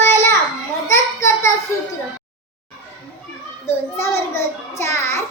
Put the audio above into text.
मदत करतात सूत्र. 2चा वर्ग 4.